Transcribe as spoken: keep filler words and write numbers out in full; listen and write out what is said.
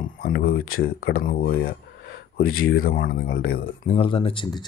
അനുഭവിച്ച് കടന്നുപോയ ഒരു ജീവിതമാണ് നിങ്ങളുടേത്. നിങ്ങൾ തന്നെ ചിന്തിച്ച്.